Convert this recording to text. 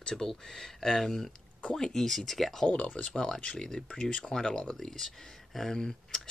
Quite easy to get hold of as well, actually. They produce quite a lot of these.